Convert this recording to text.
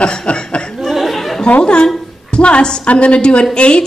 Hold on. Plus, I'm going to do an